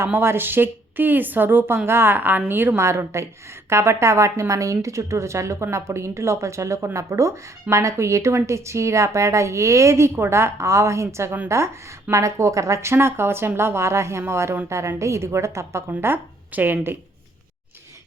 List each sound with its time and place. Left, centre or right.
0.0 s a woman's voice: right
15.9 s a woman's voice: right